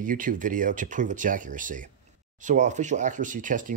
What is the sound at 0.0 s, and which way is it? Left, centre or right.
Speech, right.